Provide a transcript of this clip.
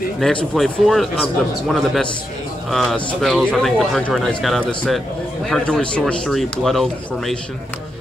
Next, we play 4 of one of the best spells I think the Purgatory Knights got out of this set. Purgatory Sorcery, Blood Oath Formation.